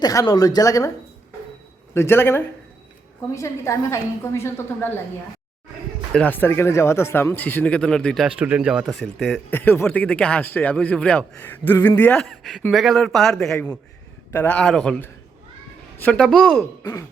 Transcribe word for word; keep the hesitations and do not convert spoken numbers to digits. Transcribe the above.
দেখানো লজ্জা লাগে না? লজ্জা লাগে না? কমিশন কি আমি খাইনি? কমিশন তো তোমরা লাগিয়া। রাস্তার এখানে যাওয়াত আসলাম, শিশু নিকেতনের দুইটা স্টুডেন্ট যাওয়াত আছিল, তে উপর থেকে দেখে হাসছে। আমি বলছি, উপরে আও, দূরবীন দিয়া মেঘালয়ের পাহাড় দেখাইমু। তারা আর হল সন্টাবু।